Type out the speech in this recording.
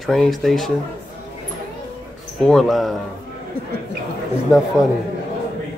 Train station, 4 line. It's not funny.